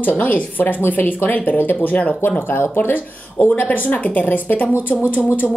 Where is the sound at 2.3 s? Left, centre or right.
Left.